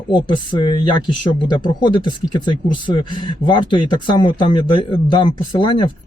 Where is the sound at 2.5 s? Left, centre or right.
Left.